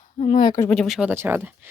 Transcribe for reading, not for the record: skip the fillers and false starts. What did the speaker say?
No jakoś będzie musiało dać radę.